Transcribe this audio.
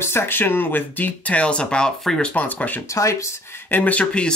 Section with details about free response question types, and Mr. P's.